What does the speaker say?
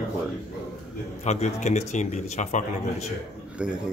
How good can this team be? How far can they go this year? I think they can.